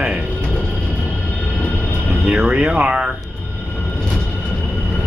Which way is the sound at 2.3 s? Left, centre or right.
Right.